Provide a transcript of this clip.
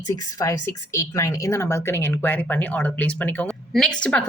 65689 இந்த நம்பருக்கு நீங்கள் என்கொயரி பண்ணி ஆர்டர் ப்ளேஸ் பண்ணிக்கோங்க. நெக்ஸ்ட் பார்க்க.